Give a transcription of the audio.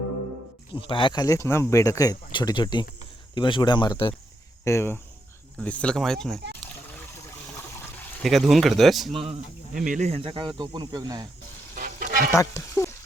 पायाखाली आहेत ना बेडकं आहेत छोटी छोटी, ती पण अशी उड्या मारतात. हे बघ. दिसतील का माहीत नाही. हे काय धुवून काढतोयस? मग हे मेले, ह्यांचा काय तो पण उपयोग नाही. टाक.